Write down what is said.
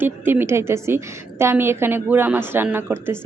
তৃপ্তি মিটাইতেছি। তাই আমি এখানে গুঁড়া মাছ রান্না করতেছি।